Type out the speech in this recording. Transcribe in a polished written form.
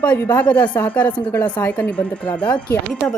ವಿಭಾಗದ ಸಹಕಾರ ಸಂಘಗಳ ಸಹಾಯಕ ನಿಬಂಧಕರಾದ ಕೆ ಅನಿತಾ.